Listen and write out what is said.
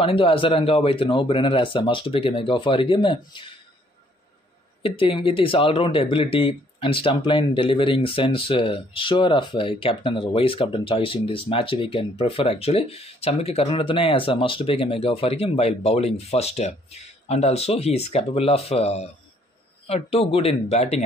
Wanindu Hasaranga with no brainer as a must pick a mega for him. With his all-round ability and stump line delivering sense, sure of captain or vice captain choice in this match, we can prefer actually Chamika Karunaratne as a must pick a mega for him while bowling first. And also he is capable of too good in batting.